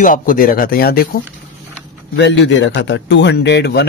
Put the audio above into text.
आपको दे रखा था, यहाँ देखो वैल्यू दे रखा था 200, 1।